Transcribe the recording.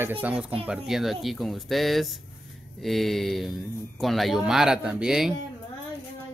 Que estamos compartiendo aquí con ustedes, con la Yomara también.